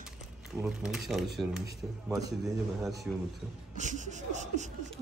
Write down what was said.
Unutmaya çalışıyorum işte. Maç izleyince ben her şeyi unutuyorum.